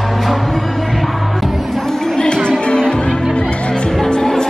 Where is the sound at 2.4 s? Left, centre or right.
Left.